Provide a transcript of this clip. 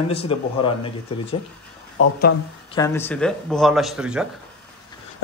Kendisi de buhar haline getirecek. Alttan kendisi de buharlaştıracak.